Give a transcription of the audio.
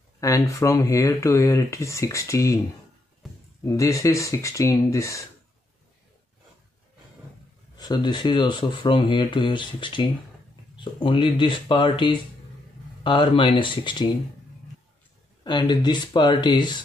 and from here to here it is 16. This is 16, this. So this is also from here to here 16. So only this part is r minus 16 and this part is